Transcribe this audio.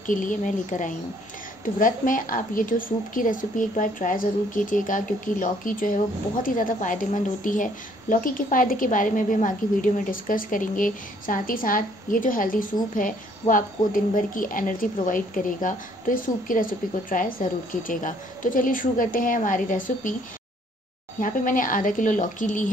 के लिए मैं लेकर आई हूँ। तो व्रत में आप ये जो सूप की रेसिपी एक बार ट्राई ज़रूर कीजिएगा, क्योंकि लौकी जो है वो बहुत ही ज़्यादा फ़ायदेमंद होती है। लौकी के फ़ायदे के बारे में भी हम आगे वीडियो में डिस्कस करेंगे। साथ ही साथ ये जो हेल्दी सूप है वो आपको दिन भर की एनर्जी प्रोवाइड करेगा। तो इस सूप की रेसिपी को ट्राई ज़रूर कीजिएगा। तो चलिए शुरू करते हैं हमारी रेसिपी। यहाँ पे मैंने आधा किलो लौकी ली।